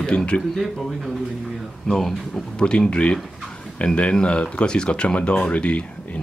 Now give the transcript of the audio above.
Protein drip. Today probably cannot do anyway lah. No, protein drip, and then because he's got tramadol already in.